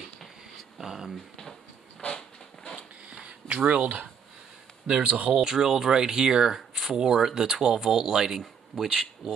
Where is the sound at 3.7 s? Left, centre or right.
Right.